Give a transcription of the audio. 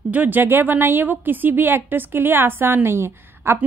जो जगह बनाई है वो किसी भी एक्ट्रेस के लिए आसान नहीं है। अपने।